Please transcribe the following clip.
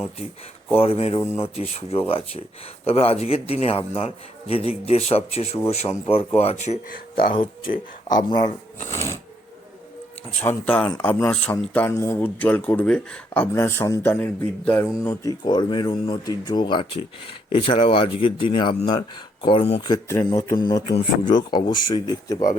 উন্নতি, কর্মের উন্নতির সুযোগ আছে। তবে আজকের দিনে আপনার যে দিক দিয়ে সবচেয়ে শুভ সম্পর্ক আছে তা হচ্ছে আপনার সন্তান। আপনার সন্তান মুখ উজ্জ্বল করবে, আপনার সন্তানের বিদ্যার উন্নতি, কর্মের উন্নতির যোগ আছে। এছাড়াও আজকের দিনে আপনার কর্মক্ষেত্রে নতুন নতুন সুযোগ অবশ্যই দেখতে পাবে।